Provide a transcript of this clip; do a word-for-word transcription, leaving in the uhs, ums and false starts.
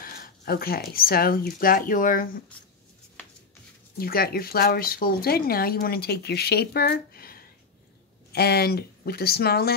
Okay, so you've got your you've got your flowers folded. Now you want to take your shaper, and with the small end,